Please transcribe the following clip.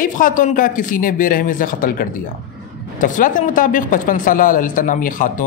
ज़ईफ़ खातून का किसी ने बेरहमी से कत्ल कर दिया। तफसीलात के मुताबिक 55 साल ललिता नामी खातून।